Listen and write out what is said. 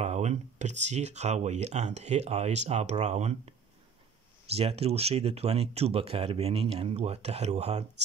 Brown، پرچی قاوەیی. And her eyes are brown. زیاتر وشەی دەتوانین too بەکاربێنین، یان واتە هەروەها.